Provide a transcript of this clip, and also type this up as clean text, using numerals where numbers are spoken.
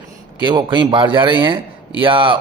कि वो कहीं बाहर जा रही हैं या।